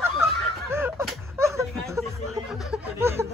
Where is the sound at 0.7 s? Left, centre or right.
Centre.